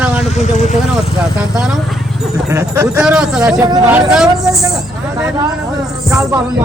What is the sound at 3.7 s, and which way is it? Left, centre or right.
Speech, centre.